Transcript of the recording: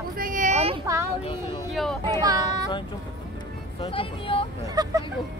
고생해. 언니 바위. 귀여워. 사인 좀 부탁드려요. 사인 좀 부탁드려요. 네. 아이고.